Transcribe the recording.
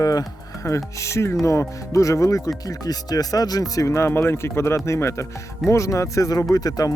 щільно, дуже велику кількість саджанців на маленький квадратний метр. Можна це зробити там.